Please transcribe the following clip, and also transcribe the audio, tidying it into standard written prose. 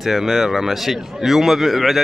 سمير راه ماشي اليوم بعد.